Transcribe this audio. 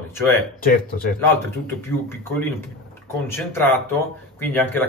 Cioè, Certo, certo. L'altro è tutto più piccolino, più concentrato, quindi anche la